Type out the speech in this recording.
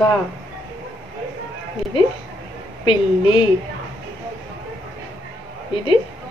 ఇది పిల్లి. ఇది.